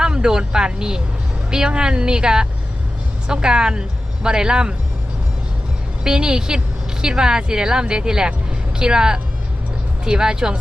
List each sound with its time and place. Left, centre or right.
0.0 s speech: right
6.1 s speech: centre